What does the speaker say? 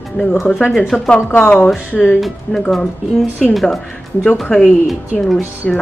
那个核酸检测报告是那个阴性的，你就可以进入希腊。